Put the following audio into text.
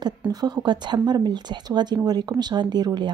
كتنفخ وكتحمر من التحت، وغادي نوريكم اش غنديروا ليها.